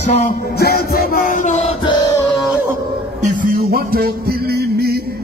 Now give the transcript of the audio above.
Gentleman no dey. If you want to kill me.